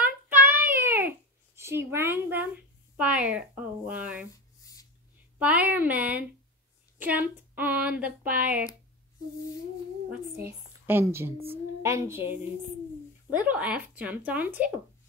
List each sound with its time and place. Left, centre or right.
0.0 s child singing: centre
5.4 s speech: centre
10.3 s a woman's voice: centre
11.3 s a woman's voice: right
11.8 s speech: centre
13.4 s speech: centre